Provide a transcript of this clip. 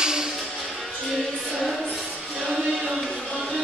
Jesus, you're the only one.